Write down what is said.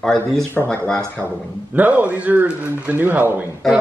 Are these from like last Halloween? No, these are the new Halloween.